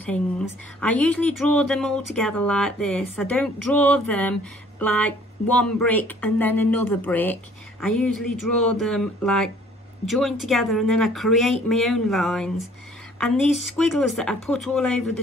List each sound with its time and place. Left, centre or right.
0.7 s speech: centre
13.5 s speech: right
13.7 s speech: centre